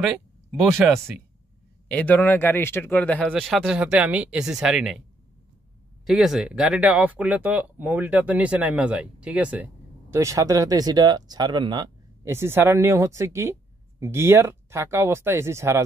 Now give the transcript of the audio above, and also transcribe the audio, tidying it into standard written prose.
বসে আছি, এই ধরনের গাড়ি স্টার্ট করে দেখা যায় সাথে সাথে আমি এসি ছাড়ি নাই, ঠিক আছে। গাড়িটা অফ করলে তো মোবিলটা তো নিচে নামা যায়, ঠিক আছে। তো সাথে সাথে এসিটা ছাড়বেন না। এসি ছাড়ার নিয়ম হচ্ছে কি, গিয়ার থাকা অবস্থায় এসি ছাড়া।